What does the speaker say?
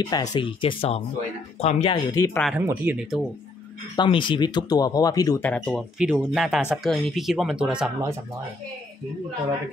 8472 ความยากอยู่ที่ปลาทั้งหมดที่อยู่ในตู้ ต้องมีชีวิตทุกตัว เพราะว่าพี่ดูแต่ละตัว พี่ดูหน้าตาซักเกอร์อย่างนี้พี่คิดว่ามันตัวละ300 300 ตัวเราเป็น